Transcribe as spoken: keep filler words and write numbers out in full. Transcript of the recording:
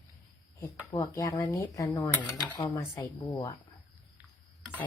เห็ดปวกอย่างละนิดละหน่อย แล้วก็มาใส่บวบ ใส่